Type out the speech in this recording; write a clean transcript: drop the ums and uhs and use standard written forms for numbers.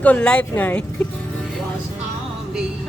Ko live ngai. Was only.